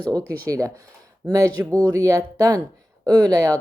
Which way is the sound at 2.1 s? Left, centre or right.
Right.